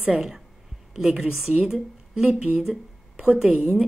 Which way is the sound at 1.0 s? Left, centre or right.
Right.